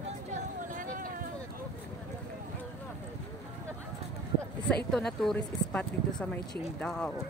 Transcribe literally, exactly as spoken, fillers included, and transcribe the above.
Isa ito na tourist spot dito sa may Qingdao.